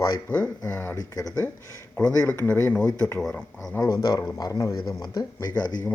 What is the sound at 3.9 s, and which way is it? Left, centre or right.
Speech, left.